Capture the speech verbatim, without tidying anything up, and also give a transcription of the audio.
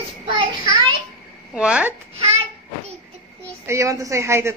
But hi. What? Hi, Tita Chris. You want to say hi to